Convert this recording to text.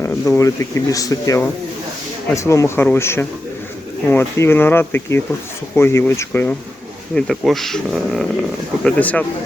Доволі таки більш суттєво. А в цілому хороші. От. І виноград такий просто з сухою гілочкою. Він також по 50.